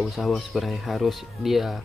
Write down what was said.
Usama sebenarnya harus dia.